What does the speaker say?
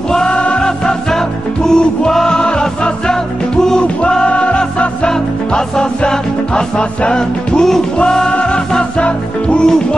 Pouvoir assassin, pouvoir assassin, pouvoir assassin, assassin, assassin, pouvoir assassin, pouvoir.